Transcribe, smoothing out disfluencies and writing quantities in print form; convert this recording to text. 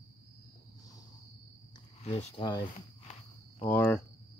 This time. Or